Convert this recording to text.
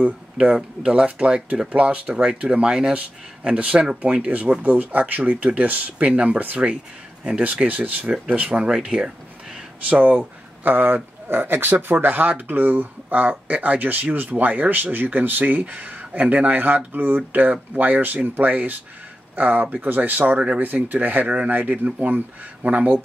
The left leg to the plus, the right to the minus, and the center point is what goes actually to this pin number 3. In this case, it's this one right here. So except for the hot glue, I just used wires, as you can see, and then I hot glued the wires in place because I soldered everything to the header, and I didn't want, when I'm opening